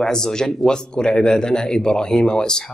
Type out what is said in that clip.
عز وجل: واذكر عبادنا إبراهيم وإسحاق.